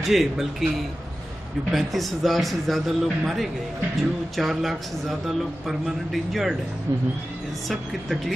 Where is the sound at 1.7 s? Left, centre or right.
Centre.